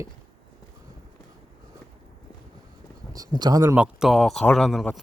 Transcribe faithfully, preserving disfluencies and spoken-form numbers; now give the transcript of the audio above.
진짜 하늘 맑다. 가을 하늘 같은.